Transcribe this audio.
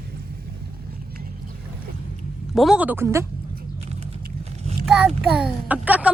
뭐 먹어 너 근데? 까까. 아, 까까.